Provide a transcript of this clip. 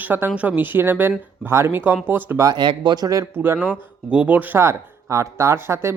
শতাংশ মিশিয়ে নেবেন ভার্মি কম্পোস্ট বা 1 বছরের পুরানো গোবর সার, আর তার সাথে।